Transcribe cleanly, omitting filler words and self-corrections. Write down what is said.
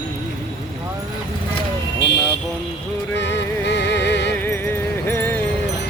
সোনা বন্ধুরে।